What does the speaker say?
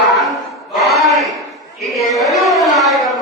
பவானி இங்கே.